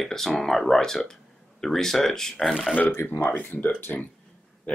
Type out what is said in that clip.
Someone might write up the research and other people might be conducting.